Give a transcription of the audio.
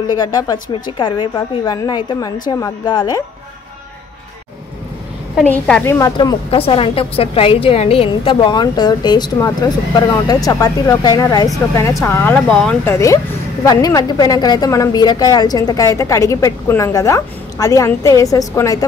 ఉల్లిగడ్డ, పచ్చిమిర్చి, కరివేపాకు ఇవన్నీ అయితే మంచిగా మగ్గాలి. కానీ ఈ కర్రీ మాత్రం ఒక్కసారి అంటే ఒకసారి ట్రై చేయండి, ఎంత బాగుంటుందో, టేస్ట్ మాత్రం సూపర్గా ఉంటుంది. చపాతీలోకైనా రైస్లోకైనా చాలా బాగుంటుంది. ఇవన్నీ మగ్గిపోయినాకైతే మనం బీరకాయ, అలచింతకాయ అయితే కడిగి పెట్టుకున్నాం కదా, అది అంతా వేసేసుకొని అయితే.